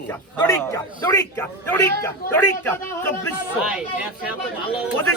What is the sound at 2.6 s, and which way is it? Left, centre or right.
Speech, centre.